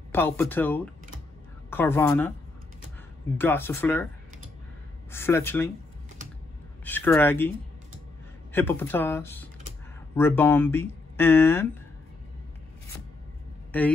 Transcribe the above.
Palpitoad, Carvanha, Gossifleur, Fletchling, Scraggy, Hippopotas, Ribombee, and a